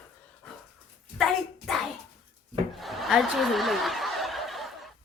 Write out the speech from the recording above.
딸, 딸. 아래층에서 올라오고.